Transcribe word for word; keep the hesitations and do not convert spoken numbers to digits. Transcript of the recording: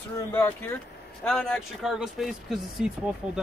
Room back here and extra cargo space because the seats will fold down.